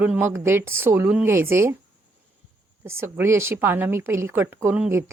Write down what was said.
मग देठ सोलून घ्यायचे. तर सगळी अशी पानं मी पहिली कट करून घेतली.